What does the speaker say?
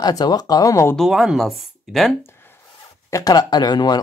أتوقع موضوع النص. إذن اقرأ العنوان.